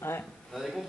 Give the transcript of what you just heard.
Ouais. Vous avez compris?